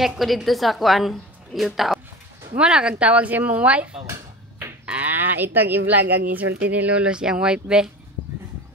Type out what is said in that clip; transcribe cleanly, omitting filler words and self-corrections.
Check ko dito sa kuan, yuta. Mo na kagtawag sa imong wife. Ah, itong i-vlog ang isulti ni Lolo siyang wife be.